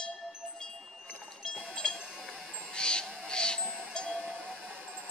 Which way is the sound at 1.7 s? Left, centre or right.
Left.